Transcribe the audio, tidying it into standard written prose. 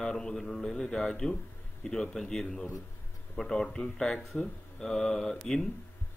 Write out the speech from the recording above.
മുതലുള്ളതിൽ രാജു 25,200. അപ്പോൾ total tax in.